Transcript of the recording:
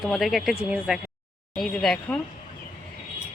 তোমাদেরকে একটা জিনিস দেখা, এই যে দেখো।